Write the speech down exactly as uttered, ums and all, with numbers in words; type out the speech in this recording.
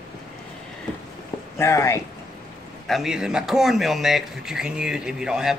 Alright. I'm using my cornmeal mix, which you can use if you don't have